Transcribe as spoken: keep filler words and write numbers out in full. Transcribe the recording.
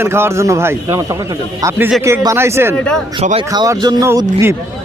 খাওয়ার জন্য ভাই, আপনি যে কেক বানাইছেন সবাই খাওয়ার জন্য উদ্গ্রীব।